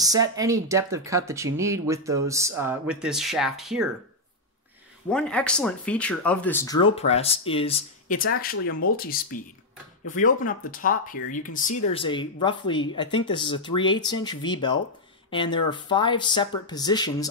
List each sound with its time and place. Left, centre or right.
0.0 s speech: centre
5.1 s speech: centre